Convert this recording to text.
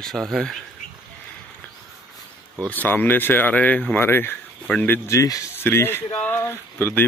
ऐसा है। और सामने से आ रहे हैं हमारे पंडित जी श्री प्रदीप।